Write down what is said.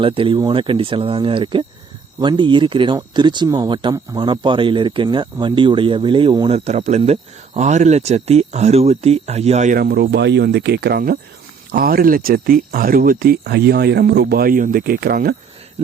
நல்லா தெளிவான கண்டிஷனில் தாங்க இருக்குது. வண்டி இருக்கிற இடம் திருச்சி மாவட்டம் மணப்பாறையில் இருக்குங்க. வண்டியுடைய விலை ஓனர் தரப்புலேருந்து 6,65,000 ரூபாய் வந்து கேட்குறாங்க. 6,65,000 ரூபாய் வந்து கேட்குறாங்க.